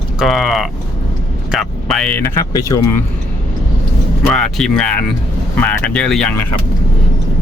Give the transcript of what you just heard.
ก็ กลับไปนะครับไปชม ว่าทีมงานมากันเยอะหรือยังนะครับ